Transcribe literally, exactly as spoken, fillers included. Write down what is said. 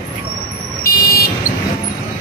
(no speech)